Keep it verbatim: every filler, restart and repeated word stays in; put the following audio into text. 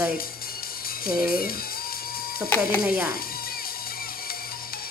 Like, okay. So, pwede na yan.